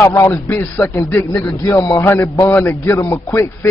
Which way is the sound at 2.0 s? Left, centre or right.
Left.